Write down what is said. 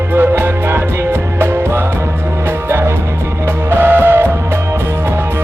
ว่าอากาศดีกว่าที่ใด